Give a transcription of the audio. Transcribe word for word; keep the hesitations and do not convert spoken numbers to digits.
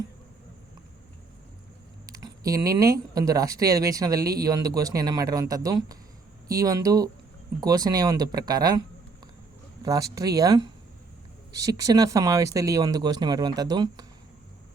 ಈಗ ನಿನ್ನೆ ಒಂದು ರಾಷ್ಟ್ರೀಯ ಅಧಿವೇಶನದಲ್ಲಿ ಈ ಒಂದು ಘೋಷಣೆಯನ್ನು ಮಾಡಿರುವಂಥದ್ದು. ಈ ಒಂದು ಘೋಷಣೆಯ ಒಂದು ಪ್ರಕಾರ ರಾಷ್ಟ್ರೀಯ ಶಿಕ್ಷಣ ಸಮಾವೇಶದಲ್ಲಿ ಈ ಒಂದು ಘೋಷಣೆ ಮಾಡಿರುವಂಥದ್ದು.